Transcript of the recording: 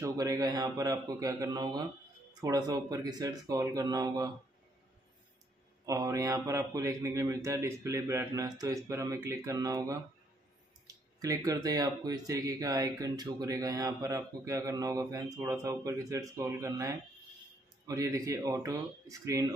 Show करेगा। यहाँ पर आपको क्या करना होगा, थोड़ा सा ऊपर की साइड स्क्रॉल करना होगा और यहाँ पर आपको देखने के लिए मिलता है डिस्प्ले ब्राइटनेस, तो इस पर हमें क्लिक करना होगा। क्लिक करते ही आपको इस तरीके का आइकन शो करेगा। यहाँ पर आपको क्या करना होगा फ्रेंड्स, थोड़ा सा ऊपर की साइड स्क्रॉल करना है और ये देखिए ऑटो स्क्रीन।